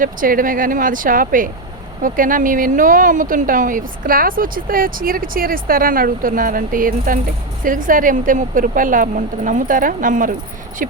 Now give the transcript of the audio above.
చేయడమే కానీ మాది షాపే, ఓకేనా? మేము ఎన్నో అమ్ముతుంటాం. క్లాస్ వచ్చితే చీరకి చీర ఇస్తారా అని అడుగుతున్నారంటే ఎంతంటే సిల్క్ శారీ అమ్మితే 30 రూపాయలు లాభం ఉంటుంది. నమ్ముతారా? నమ్మరు. షిప్.